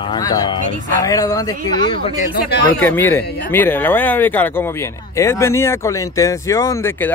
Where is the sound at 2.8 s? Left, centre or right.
Centre.